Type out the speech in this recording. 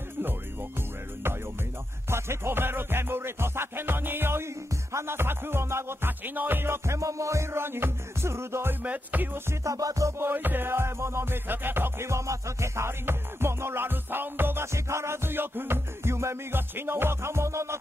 乗り遅れるなよみな。立ち込める煙と酒の匂い、花咲く女子たちの色気もも色に、鋭い目つきをしたバトボイ、出会い物見つけ時を待つ来たり、モノラルサウンドが力強く、夢見がちの若者の。